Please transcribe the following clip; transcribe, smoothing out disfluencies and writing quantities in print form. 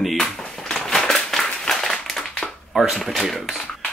Need are some potatoes.